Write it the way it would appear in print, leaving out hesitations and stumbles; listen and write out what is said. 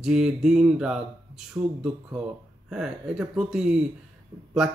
যে দিন রাত সুখ দুঃখ, হ্যাঁ, এটা প্রতি।